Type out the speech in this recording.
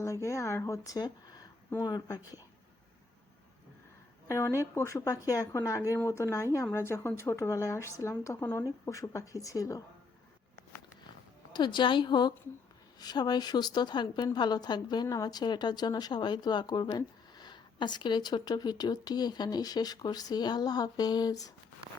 লাগে। আর হচ্ছে ময়ূর পাখি। আর অনেক পশু পাখি এখন আগের মতো নাই। আমরা যখন ছোটবেলায় আসছিলাম তখন অনেক পশু পাখি ছিল। তো যাই হোক, সবাই সুস্থ থাকবেন, ভালো থাকবেন। আমার ছেলেটার জন্য সবাই দোয়া করবেন। আজকের এই ছোট্ট ভিডিওটি এখানেই শেষ করছি। আল্লাহ হাফেজ।